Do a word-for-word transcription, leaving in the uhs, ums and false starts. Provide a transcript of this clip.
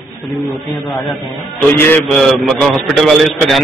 खुली हुई होती हैं तो आ जाते हैं। तो ये मतलब हॉस्पिटल वाले इस पर ध्यान।